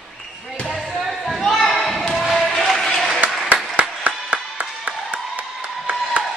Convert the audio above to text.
Break that serve.